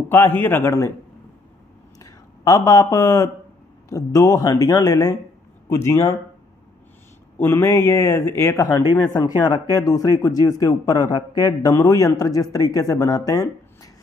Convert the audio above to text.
सूखा ही रगड़ लें। अब आप दो हांडियां ले लें, कुज्जियां, उनमें ये एक हांडी में संख्या रख के दूसरी कुज्जी उसके ऊपर रख के डमरू यंत्र जिस तरीके से बनाते हैं।